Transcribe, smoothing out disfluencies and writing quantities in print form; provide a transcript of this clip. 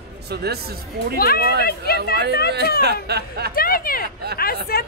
So this is 40 to 1. Why did I get that that time? Dang it! I said